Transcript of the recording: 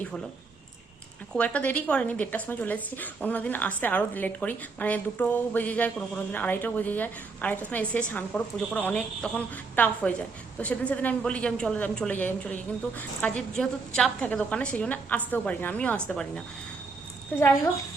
হলো। খুব একটা দেরি করেনি, 1:30টার সময় চলে এসেছি। অন্যদিন আসতে আরও লেট করি, মানে 2টো বেজে যায়, কোনো কোনো দিন 2:30টাও বেজে যায়। 2:30টার সময় এসে স্নান করো, পুজো করো, অনেক তখন টাফ হয়ে যায়। তো সেদিন সেদিন আমি বলি যে আমি চলে যাই, আমি চলে যাই, কিন্তু কাজের যেহেতু চাপ থাকে দোকানে, সেই জন্য আসতেও পারি না, আমিও আসতে পারি না। তো যাই হোক।